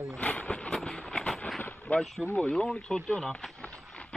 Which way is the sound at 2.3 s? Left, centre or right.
Centre.